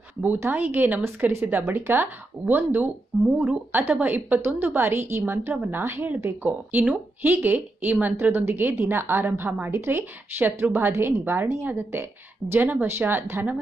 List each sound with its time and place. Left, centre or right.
0.2 s speech: right